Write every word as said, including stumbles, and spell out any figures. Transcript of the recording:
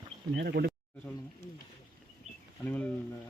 நேராக கொண்டு சொல்லணுமா? அனிமல்.